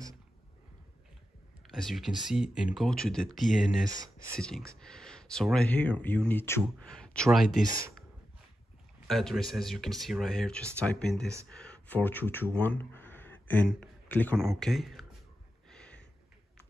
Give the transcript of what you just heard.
As you can see, and go to the DNS settings. So right here you need to try this address. As you can see right here, just type in this 4221 and click on OK.